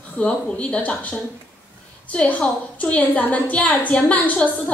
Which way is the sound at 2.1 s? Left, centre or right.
Centre.